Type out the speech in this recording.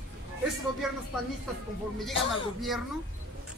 Esos gobiernos panistas, conforme llegan al gobierno,